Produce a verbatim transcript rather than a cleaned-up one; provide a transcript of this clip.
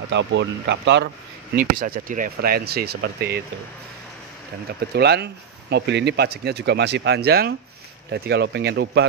Ataupun Raptor, ini bisa jadi referensi seperti itu. Dan kebetulan mobil ini pajaknya juga masih panjang, jadi kalau pengen rubah.